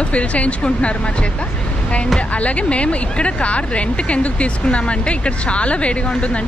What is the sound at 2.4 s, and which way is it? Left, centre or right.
Speech, left.